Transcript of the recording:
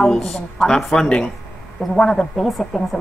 Not funding. Is one of the basic things that